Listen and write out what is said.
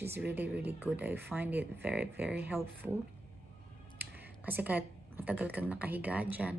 Is really, really good. I find it very, very helpful. Kasi kahit matagal kang nakahiga dyan,